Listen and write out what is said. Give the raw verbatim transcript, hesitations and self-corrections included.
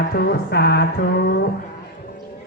ธุสาธุ